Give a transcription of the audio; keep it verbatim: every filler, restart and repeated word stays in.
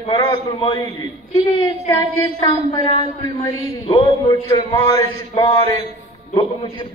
Împăratul Măririi? Cine este acesta împăratul măririi? Domnul cel mare și tare, Domnul cel